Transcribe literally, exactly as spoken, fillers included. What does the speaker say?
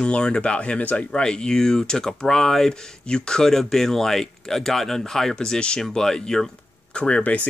Learned about him. It's like, right, you took a bribe. You could have been like gotten a higher position, but your career basically